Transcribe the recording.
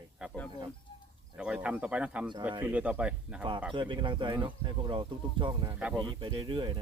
ครับผม ครับผม เราก็จะทำต่อไปนะทำไปช่วยเหลือต่อไปนะครับ ฝากช่วยเป็นกำลังใจเนาะให้พวกเราทุก ๆ ช่องนะครับ ผม แบบนี้ไปเรื่อยๆนะ